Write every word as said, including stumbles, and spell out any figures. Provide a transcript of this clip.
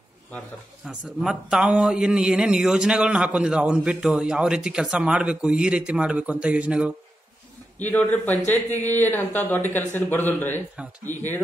ಮಾಡ್ತಾರೆ. ಹಾಂ ಸರ್, ಮತ್ತು ತಾವು ಇನ್ನು ಏನೇನು ಯೋಜನೆಗಳನ್ನ ಹಾಕೊಂಡಿದ್ರು ಅವನ್ನ ಬಿಟ್ಟು ಯಾವ ರೀತಿ ಕೆಲಸ ಮಾಡಬೇಕು, ಈ ರೀತಿ ಮಾಡಬೇಕು ಅಂತ ಯೋಜನೆಗಳು? ಈಗ ನೋಡ್ರಿ, ಪಂಚಾಯತಿಗೆ ಏನ್ ಅಂತ ದೊಡ್ಡ ಕೆಲಸ ಏನು ಬರೋದಿಲ್ರಿ. ಈಗ ಹೇಳಿದ.